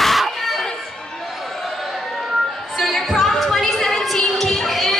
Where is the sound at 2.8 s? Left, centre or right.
Centre.